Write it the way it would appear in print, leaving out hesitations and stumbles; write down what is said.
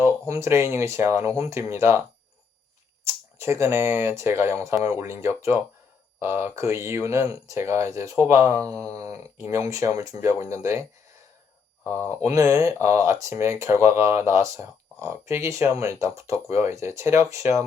홈트레이닝을 지향하는 홈트입니다. 최근에 제가 영상을 올린 게 없죠. 그 이유는 제가 이제 소방 임용시험을 준비하고 있는데 오늘 아침에 결과가 나왔어요. 필기시험은 일단 붙었고요. 이제 체력시험.